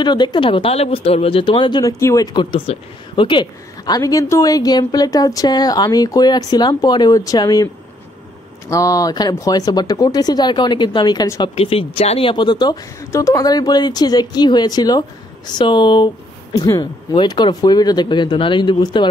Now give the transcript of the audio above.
Video দেখতে থাকো, তাহলে বুঝতে পারবো যে তোমাদের জন্য কি ওয়েট করতেছে। ওকে, আমি কিন্তু এই গেম প্লেটা হচ্ছে আমি করে রাখছিলাম, পরে হচ্ছে আমি এখানে ভয়েস ওভারটা করতেছি, যার কারণে কিন্তু আমি এখানে সব কিছুই জানি আপাতত। তো তোমাদের আমি বলে দিচ্ছি যে কি হয়েছিল। সো ওয়েট করো, ফুল ভিডিও দেখবে কিন্তু, নাহলে কিন্তু বুঝতে পারবে।